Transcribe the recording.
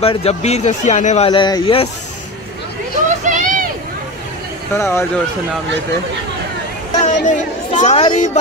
पर जब्बीर जस्सी आने वाला है। यस, थोड़ा और जोर से नाम लेते। सारी।